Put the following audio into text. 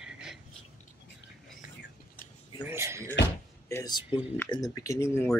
You know what's weird? Is when in the beginning when we were